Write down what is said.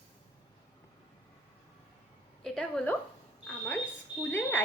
এটা হলো আমার স্কুলের।